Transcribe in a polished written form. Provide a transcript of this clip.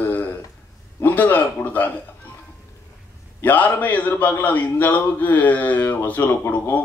உந்துதலாக கொடுத்தாங்க. யாருமே எதிர்பார்க்கல அது இந்த அளவுக்கு வசூலை கொடுக்கும்.